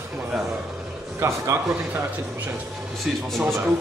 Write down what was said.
Maar Ja. KVK-korting 25%. Precies, want zoals ook.